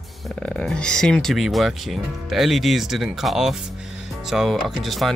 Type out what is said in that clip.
It seemed to be working. The LEDs didn't cut off, so I can just find